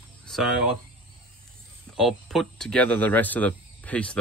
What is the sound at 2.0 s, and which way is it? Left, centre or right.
Speech, centre.